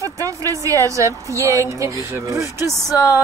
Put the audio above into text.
Po tym fryzjerze, pięknie, mówi, że był rozczesany.